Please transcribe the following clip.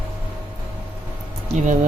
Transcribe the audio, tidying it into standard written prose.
এভাবে।